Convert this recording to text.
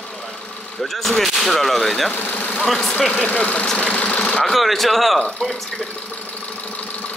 여자 소개시켜달라 그랬냐? 뭔 소리예요, 갑자기. 아까 그랬잖아. 언제 그랬어?